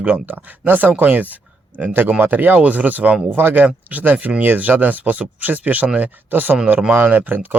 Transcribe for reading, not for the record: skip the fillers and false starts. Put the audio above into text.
Wygląda. Na sam koniec tego materiału zwrócę Wam uwagę, że ten film nie jest w żaden sposób przyspieszony, to są normalne prędkości.